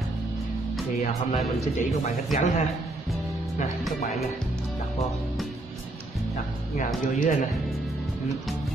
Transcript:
Thì hôm nay mình sẽ chỉ các bạn cách gắn ha. Nè các bạn nè, đặt vô, đặt ngàm vô dưới đây nè.